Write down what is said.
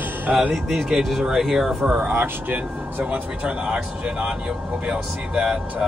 These gauges are right here are for our oxygen. So once we turn the oxygen on, we'll be able to see that.